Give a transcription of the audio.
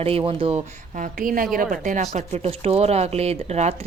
ಒಂದು ಕ್ಲೀನಾಗಿರೋ ಬಟ್ಟೆನ ಕಟ್ಬಿಟ್ಟು ಸ್ಟೋರ್ ಆಗಲಿ ರಾತ್ರಿ.